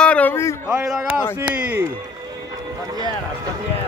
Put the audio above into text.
Dai ragazzi! Bandiera, bandiera.